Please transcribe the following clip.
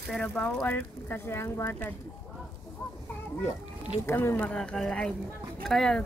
Pero bawal kasi ang bata. Di kami makakalive. Kaya.